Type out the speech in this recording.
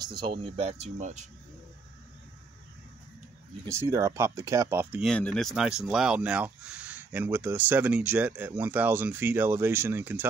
Is holding you back too much. You can see there I popped the cap off the end and it's nice and loud now. And with the 70 jet at 1,000 feet elevation in Kentucky.